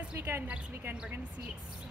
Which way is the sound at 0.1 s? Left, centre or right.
Right.